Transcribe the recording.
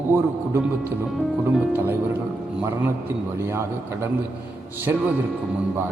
ஒவ்வொரு குடும்பத்திலும் குடும்பத் தலைவர்கள் மரணத்தின் வழியாக கடந்து செல்வதற்கு முன்பாக.